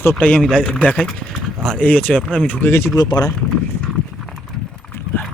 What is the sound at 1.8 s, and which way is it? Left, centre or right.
Speech, left.